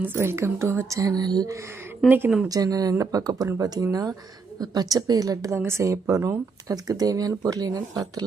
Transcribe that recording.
Welcome to our channel. இன்றைக்கி நம்ம channel என்ன பார்க்க போகிறோம்னு பார்த்தீங்கன்னா, பச்சைப்பயிறு லட்டு தாங்க செய்ய போகிறோம். அதுக்கு தேவையான பொருள் என்னென்னு பார்த்துடலாம்.